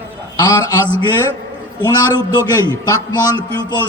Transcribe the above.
আর আজকে ওনার উদ্যোগেই পাকমন পিপল।